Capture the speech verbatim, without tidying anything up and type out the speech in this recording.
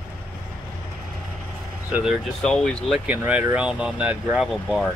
So they're just always licking right around on that gravel bar.